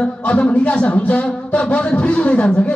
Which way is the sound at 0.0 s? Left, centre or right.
Left.